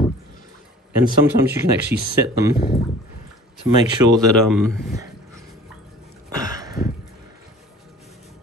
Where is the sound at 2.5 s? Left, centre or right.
Left.